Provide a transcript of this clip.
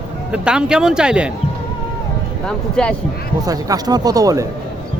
দাম কেমন চাইলেন? দাম 85। 85। কাস্টমার কত বলে?